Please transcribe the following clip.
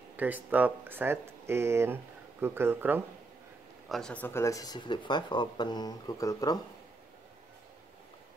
Desktop site in Google Chrome. On Samsung Galaxy Z Flip 5, open Google Chrome.